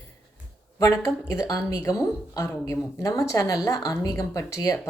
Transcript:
வணக்கம், இது ஆன்மீகமும் ஆரோக்கியமும். நம்ம சேனலில் ஆன்மீகம் பற்றிய